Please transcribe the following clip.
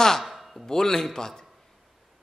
बोल नहीं पाते।